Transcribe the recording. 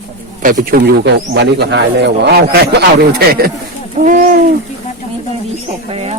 ไปประชุมอยู่ก็วันนี้ก็หายแล้วว่าเอาเอาเร็วแท้ มีตรงนี้จบไปแล้ว